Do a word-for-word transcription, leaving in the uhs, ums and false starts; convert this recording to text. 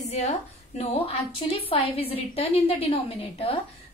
Here? No, actually five is written in the denominator.